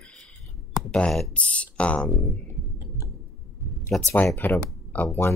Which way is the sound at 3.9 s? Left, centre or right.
Centre.